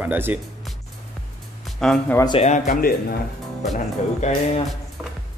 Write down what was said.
Bạn đợi xíu. Ngọc Anh sẽ cắm điện vận hành thử cái.